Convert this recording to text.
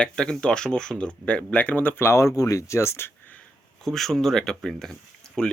ব্ল্যাকটা কিন্তু অসম্ভব সুন্দর, ব্ল্যাকের মধ্যে ফ্লাওয়ারগুলি জাস্ট খুবই সুন্দর একটা প্রিন্ট দেখেন। ফুললি।